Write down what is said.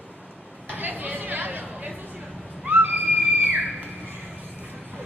얘 쏘시면 돼요. 얘 쏘시면.